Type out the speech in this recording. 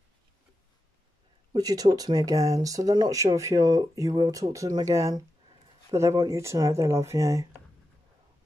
Would you talk to me again? So they're not sure if you will talk to them again, but they want you to know they love you.